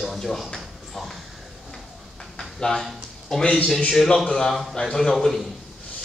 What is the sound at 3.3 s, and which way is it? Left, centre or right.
A man's voice, centre.